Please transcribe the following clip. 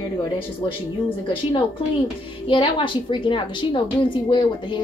Or that's just what she using, because she know clean. Yeah, that's why she freaking out, because she know good and well what the hell.